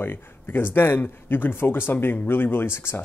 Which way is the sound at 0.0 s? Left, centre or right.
Left.